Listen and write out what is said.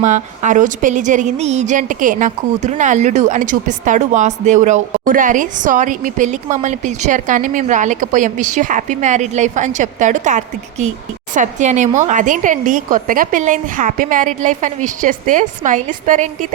ఆ రోజు పెళ్లి జరిగింది ఈ జంటకే, నా కూతురు నా అల్లుడు అని చూపిస్తాడు వాసుదేవరావు. మురారి సారీ, మీ పెళ్లికి మమ్మల్ని పిలిచారు కానీ మేము రాలేకపోయాం, wish you happy married life అని చెప్తాడు కార్తిక్కి. సత్యనేమో అదేంటండి కొత్తగా పెళ్ళైంది happy married life అని విష్ చేస్తే స్మైల్ ఇస్తారేంటి?